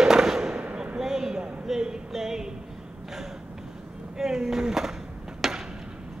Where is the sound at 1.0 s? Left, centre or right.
Centre.